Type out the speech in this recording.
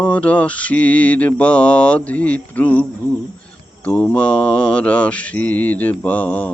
আশীর্বাদে প্রভু, তোমার আশীর্বাদে।